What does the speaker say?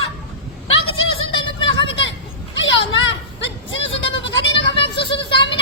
Bakit sinusundan mo pala kami Ayona? Ba't sinusundan mo pa? Kanina ka pa nagsusunod sa amin?